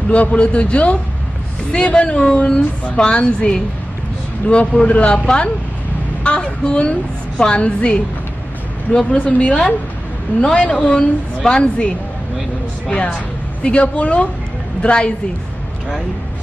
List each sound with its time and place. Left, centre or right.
0.1 s a man's voice: left
9.1 s a man's voice: left
12.9 s a woman's voice: left